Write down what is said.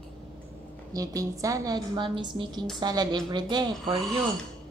Eating salad. Mommy's making salad every day for you.